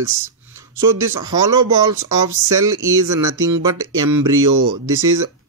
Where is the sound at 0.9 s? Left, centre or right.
Right.